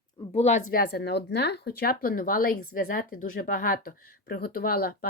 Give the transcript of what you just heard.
Була зв'язана одна, хоча планувала їх зв'язати дуже багато. Приготувала.